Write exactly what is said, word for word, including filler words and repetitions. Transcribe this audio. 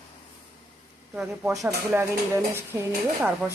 তো আগে প্রসাদগুলো আগে নিরামিষ খেয়ে নেবে, তারপর।